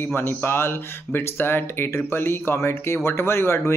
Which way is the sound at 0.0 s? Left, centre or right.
Left.